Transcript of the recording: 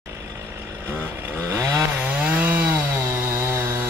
(no speech)